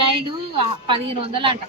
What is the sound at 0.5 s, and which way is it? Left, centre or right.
A woman's voice, centre.